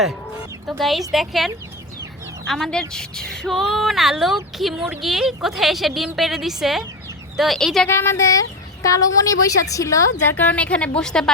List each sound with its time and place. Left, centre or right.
0.7 s a woman's voice: centre
7.9 s speech: left
10.2 s a woman's voice: left